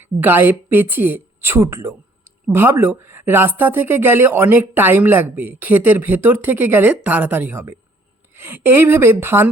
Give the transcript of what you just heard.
গায়ে পেঁচিয়ে ছুটল। ভাবল, রাস্তা থেকে গেলে অনেক টাইম লাগবে, ক্ষেতের ভেতর থেকে গেলে তাড়াতাড়ি হবে। এই ভেবে ধান।